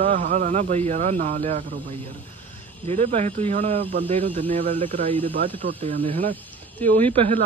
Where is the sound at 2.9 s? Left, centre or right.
Right.